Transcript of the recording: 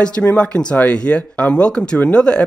Guys, Jimmy McIntyre here, and welcome to another